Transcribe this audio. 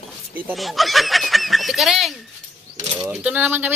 Tita na. Ate Kareng! Yun. Ito na naman kami.